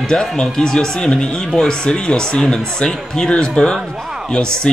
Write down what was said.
Death Monkeys. You'll see them in Ybor City. You'll see them in St. Petersburg. You'll see